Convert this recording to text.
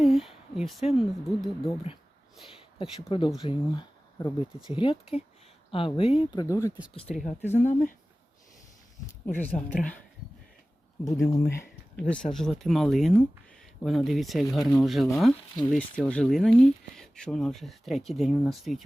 І все в нас буде добре. Так що продовжуємо робити ці грядки, а ви продовжуйте спостерігати за нами. Уже завтра будемо ми висаджувати малину. Вона, дивіться, як гарно ожила, листя ожили на ній, що вона вже третій день у нас стоїть.